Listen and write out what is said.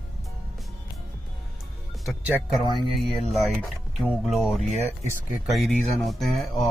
तो चेक करवाएंगे ये लाइट क्यों ग्लो हो रही है। इसके कई रीज़न होते हैं।